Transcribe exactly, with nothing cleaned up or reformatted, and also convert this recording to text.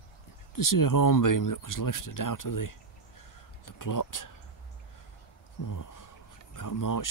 This is a hornbeam that was lifted out of the, the plot oh, about March.